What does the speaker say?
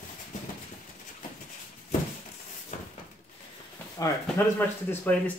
Alright, not as much to display this